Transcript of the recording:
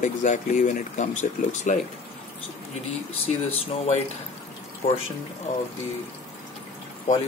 Exactly when it comes it looks like. So you see the snow white portion of the poly.